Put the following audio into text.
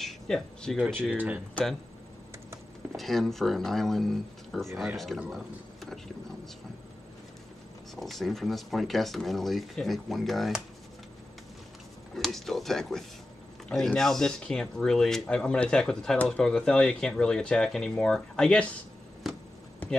Yeah, so you go to 10. 10. 10 for an island, or for, I just get a mountain. I just get a mountain, it's fine. It's all the same from this point. Cast a mana leak. Yeah. Make one guy. We still attack with. I mean, now this can't really... I'm going to attack with the Tidal Score. The Thalia can't really attack anymore. I guess... Yeah,